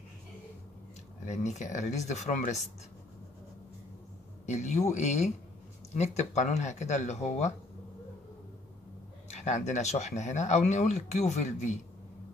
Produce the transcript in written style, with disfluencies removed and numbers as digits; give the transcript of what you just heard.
لأن released from rest. ال UA نكتب قانونها كده، اللي هو إحنا عندنا شحنة هنا، أو نقول Q في ال V.